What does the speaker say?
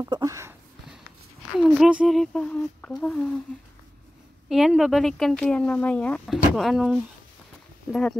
Ako. Mag-grocery pa ako. Yan, babalikan ko yan mamaya. Kung anong lahat.